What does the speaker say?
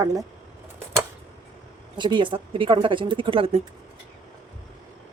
काढलेला आहे. असे बी असतात, ते बी काढून टाकायचे, म्हणजे तिखट लागत नाही.